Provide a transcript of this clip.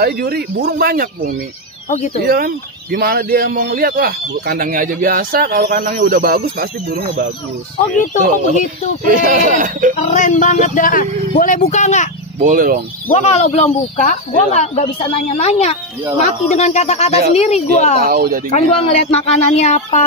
Juri, burung banyak, Bumi. Oh gitu. Iya kan? Gimana dia mau ngeliat, wah kandangnya aja biasa, kalau kandangnya udah bagus pasti burungnya bagus. Oh gitu, oh begitu, keren. Keren banget dah. Boleh buka nggak? Boleh dong. Gua kalau belum buka, gua nggak bisa nanya-nanya. Mati dengan kata-kata sendiri gua. Tahu jadinya. Kan gua ngeliat makanannya apa.